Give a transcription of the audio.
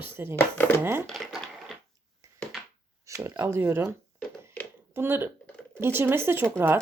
Göstereyim size. Şöyle alıyorum. Bunları geçirmesi de çok rahat.